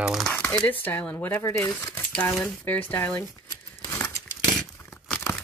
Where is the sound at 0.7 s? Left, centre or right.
Left.